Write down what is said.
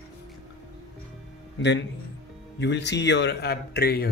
Then you will see your app tray here.